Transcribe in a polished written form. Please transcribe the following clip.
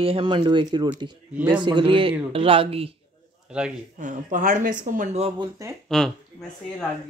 ये है मंडुए की रोटी, बेसिकली रागी। रागी, हाँ, पहाड़ में इसको मंडुआ बोलते हैं। हाँ। वैसे ये रागी।